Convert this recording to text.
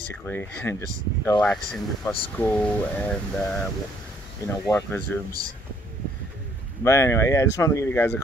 Basically, and just relaxing before school and work resumes. But anyway, yeah, I just wanted to give you guys a